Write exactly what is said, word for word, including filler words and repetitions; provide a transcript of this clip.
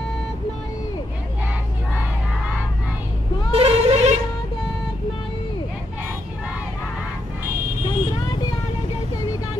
नाही, देत नाही. कंत्राटी आरोग्य सेविका.